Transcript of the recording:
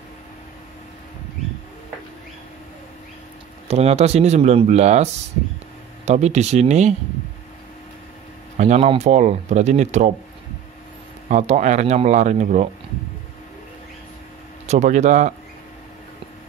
Ternyata sini 19, tapi di sini hanya 6 volt. Berarti ini drop atau R-nya melar ini, bro. Coba kita